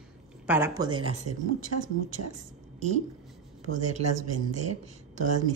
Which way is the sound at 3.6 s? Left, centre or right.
Right.